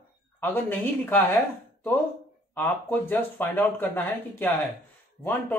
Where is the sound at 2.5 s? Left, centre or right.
Centre.